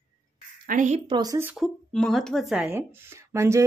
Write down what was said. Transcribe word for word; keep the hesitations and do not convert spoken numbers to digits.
आणि ही प्रोसेस खूप महत्त्वाचं आहे. म्हणजे.